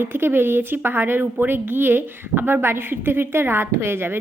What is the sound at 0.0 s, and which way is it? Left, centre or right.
A woman's voice, right.